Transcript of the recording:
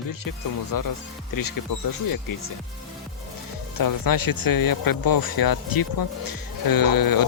Автомобільчик, тому зараз трішки покажу, який це. Так, значить, це я придбав Fiat Tipo.